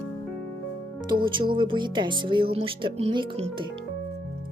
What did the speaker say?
Того, чого ви боїтеся, ви його можете уникнути.